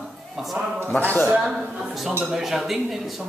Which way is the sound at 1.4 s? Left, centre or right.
Centre.